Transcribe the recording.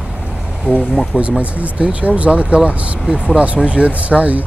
ou alguma coisa mais resistente, é usada aquelas perfurações de LCAI.